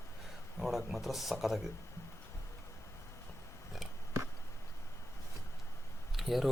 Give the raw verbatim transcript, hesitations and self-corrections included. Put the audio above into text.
ನೋಡೋಕೆ ಮಾತ್ರ ಸಖತ್ತಾಗಿದೆ. ಏರೋ.